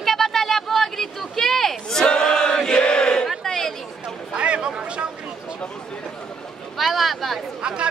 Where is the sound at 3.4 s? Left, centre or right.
Centre.